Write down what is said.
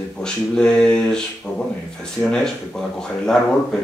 Posibles, pues bueno, infecciones que pueda coger el árbol, pero